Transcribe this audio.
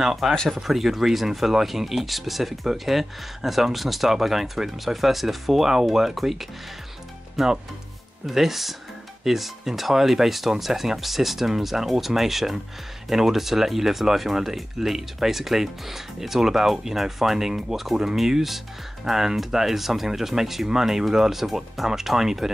Now, I actually have a pretty good reason for liking each specific book here, and so I'm just going to start by going through them. So firstly, The 4-Hour Workweek. Now, this is entirely based on setting up systems and automation in order to let you live the life you want to lead. Basically, it's all about, you know, finding what's called a muse, and that is something that just makes you money regardless of how much time you put